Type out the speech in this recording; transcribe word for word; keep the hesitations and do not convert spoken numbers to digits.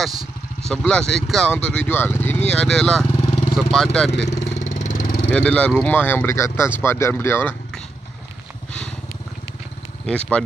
sebelas ekar untuk dijual. Ini adalah sepadan dia. Ini adalah rumah yang berdekatan sepadan beliau lah. Ini sepadan.